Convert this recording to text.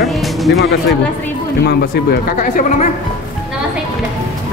15.000. 15.000 ya. Kakaknya siapa namanya? Nama saya Indah.